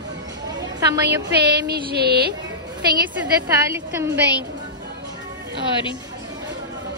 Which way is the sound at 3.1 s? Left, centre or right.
Centre.